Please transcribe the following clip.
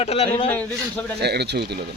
একটা ছবি তুলে দেন।